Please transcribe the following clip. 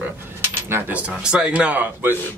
Not this time. It's like, nah, but.